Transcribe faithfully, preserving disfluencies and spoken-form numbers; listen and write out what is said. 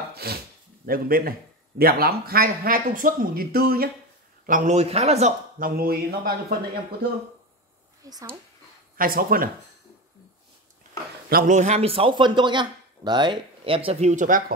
Đây con bếp này đẹp lắm, hai hai công suất một nghìn tư nhé. Lòng nồi khá là rộng, lòng nồi nó bao nhiêu phân đấy em có thương? hai mươi sáu. hai mươi sáu phân à? Lòng nồi hai mươi sáu phân các bác nhá. Đấy, em sẽ view cho bác.